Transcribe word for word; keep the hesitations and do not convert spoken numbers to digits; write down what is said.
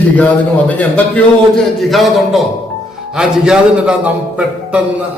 ജിഹാദിനോ അല്ലെങ്കിൽ എന്തൊക്കെയോ ജ- ജിഹാദുണ്ടോ, ആ ജിഹാദിനെല്ലാം നാം പെട്ടെന്ന്.